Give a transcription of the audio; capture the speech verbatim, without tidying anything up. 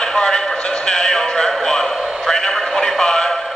Departing for Cincinnati on track one, train number twenty-five.